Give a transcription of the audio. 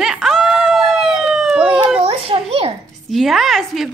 Oh! Well, we have the list on here. Yes, we have.